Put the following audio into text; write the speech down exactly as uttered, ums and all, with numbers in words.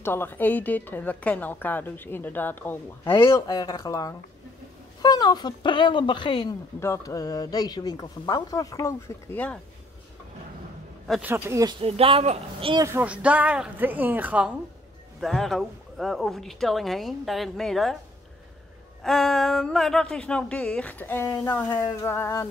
Lieftallig Edith en we kennen elkaar dus inderdaad al heel erg lang. Vanaf het prille begin dat uh, deze winkel verbouwd was, geloof ik, ja. Het zat eerst daar, eerst was daar de ingang, daar ook, uh, over die stelling heen, daar in het midden. Uh, maar dat is nou dicht en nou hebben we aan